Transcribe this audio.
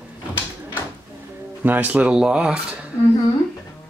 Nice little loft. Mm-hmm.